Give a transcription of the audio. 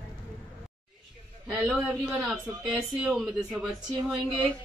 Hello everyone, आप सब कैसे हो? उम्मीद है सब अच्छे होंगे।